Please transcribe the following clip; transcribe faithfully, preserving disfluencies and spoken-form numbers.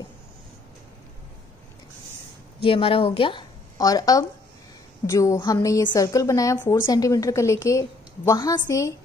ये हमारा हो गया। और अब जो हमने ये सर्कल बनाया फोर सेंटीमीटर का लेके, वहां से।